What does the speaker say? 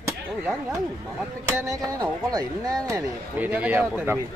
ඔව් යන් යන් මමත් කියන්නේ ඒක නේ, ඕගොල්ලෝ එන්නේ නෑ නේ. මේ ටිකේ යන් පොඩ්ඩක්.